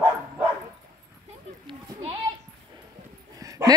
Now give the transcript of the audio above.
Nee.